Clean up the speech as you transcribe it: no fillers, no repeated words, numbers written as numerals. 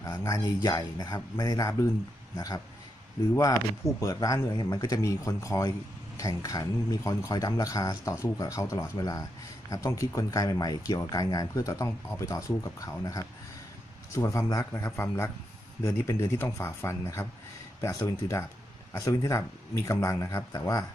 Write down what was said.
งานใหญ่ๆนะครับ ไม่ได้ราบรื่นนะครับ หรือว่าเป็นผู้เปิดร้านอะไรเงี้ยมันก็จะมีคนคอยแข่งขัน มีคนคอยดั้มราคาต่อสู้กับเขาตลอดเวลาครับต้องคิดกลไกใหม่ๆ เกี่ยวกับการงานเพื่อจะต้องเอาไปต่อสู้กับเขานะครับ ส่วนความรักนะครับ ความรักเดือนนี้เป็นเดือนที่ต้องฝ่าฟันนะครับเป็นอัศวินถือดาบ อัศวินถือดาบมีกำลังนะครับ แต่ว่า